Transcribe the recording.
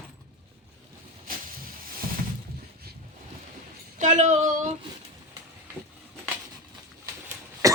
চলো।